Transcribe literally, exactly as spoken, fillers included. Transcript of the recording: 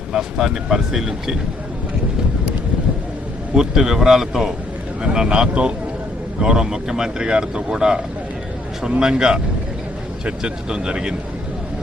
నష్టాన్ని పరిశీలించి పూర్తి వివరాలతో నిన్న నాతో, గౌరవ ముఖ్యమంత్రి గారితో కూడా క్షుణ్ణంగా చర్చించడం జరిగింది.